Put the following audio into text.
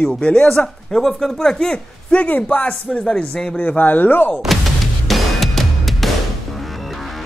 Beleza? Eu vou ficando por aqui. Fiquem em paz, felicidade sempre. Valeu!